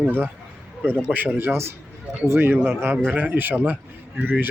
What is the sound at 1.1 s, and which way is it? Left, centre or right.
Speech, right.